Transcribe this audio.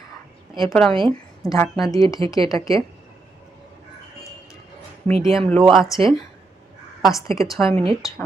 এরপর আমি ঢাকনা দিয়ে ঢেকে এটাকে মিডিয়াম লো আছে 5 থেকে 6 মিনিট।